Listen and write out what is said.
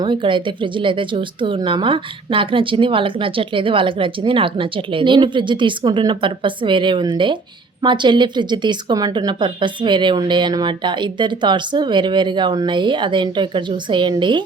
ఇక్కడైతే ఫ్రిడ్జ్లు అయితే చూస్తూ ఉన్నామా. నాకు నచ్చింది వాళ్ళకి నచ్చట్లేదు, వాళ్ళకి నచ్చింది నాకు నచ్చట్లేదు. నేను ఫ్రిడ్జ్ తీసుకుంటున్న పర్పస్ వేరే ఉండే, మా చెల్లి ఫ్రిడ్జ్ తీసుకోమంటున్న పర్పస్ వేరే ఉండే అనమాట. ఇద్దరి థాట్స్ వేరువేరుగా ఉన్నాయి. అదేంటో ఇక్కడ చూసేయండి.